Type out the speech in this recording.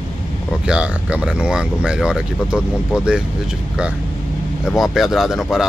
Coloquei a câmera num ângulo melhor aqui para todo mundo poder verificar. Levou uma pedrada no para.